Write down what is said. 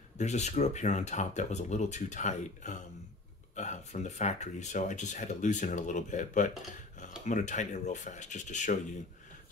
There's a screw up here on top that was a little too tight from the factory, so I just had to loosen it a little bit, but I'm going to tighten it real fast just to show you.